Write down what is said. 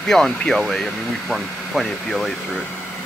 Beyond PLA, I mean, we've run plenty of PLA through it.